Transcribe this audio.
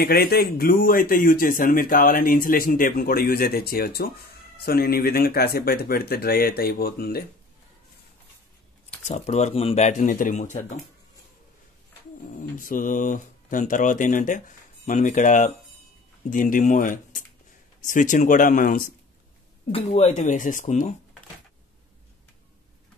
ఇక్కడైతే గ్లూ అయితే యూజ్ చేశాను, మీరు కావాలంటే ఇన్సులేషన్ టేప్ని కూడా యూజ్ అయితే చేయొచ్చు. సో నేను ఈ విధంగా కాసేపు అయితే పెడితే డ్రై అయితే అయిపోతుంది. సో అప్పటి వరకు మనం బ్యాటరీని అయితే రిమూవ్ చేద్దాం. సో దాని తర్వాత ఏంటంటే మనం ఇక్కడ దీని రిమూవ్ స్విచ్ని కూడా మనం గ్లూ అయితే వేసేసుకుందాం.